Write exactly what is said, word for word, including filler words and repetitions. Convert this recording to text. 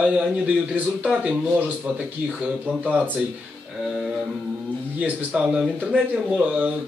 Они дают результаты, множество таких плантаций есть представлено в интернете.